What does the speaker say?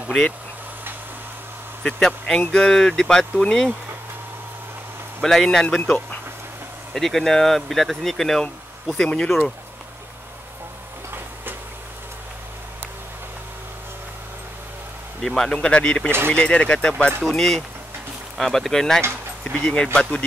Grade. Setiap angle di batu ni berlainan bentuk. Jadi kena bila atas sini kena pusing menyeluruh. Dimaklumkan tadi dia punya pemilik dia, dia kata batu ni batu granite sebiji dengan batu di